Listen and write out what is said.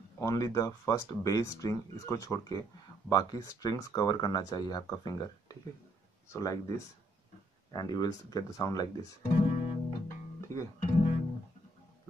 Only the first bass string, इसको छोड़ के बाकी स्ट्रिंग्स कवर करना चाहिए आपका फिंगर, ठीक है। So like this and you will get the sound like this, ठीक है।